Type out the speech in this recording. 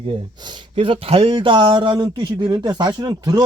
이게. 그래서 달다라는 뜻이 되는데 사실은.